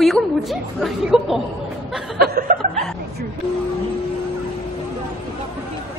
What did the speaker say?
이건 뭐지? 이것 봐.